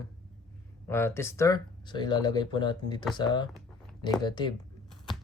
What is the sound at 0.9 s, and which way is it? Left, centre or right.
Speech, centre.